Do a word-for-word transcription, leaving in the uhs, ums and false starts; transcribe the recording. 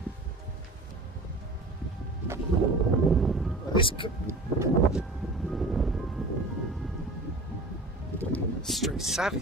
Well, this Street savvy.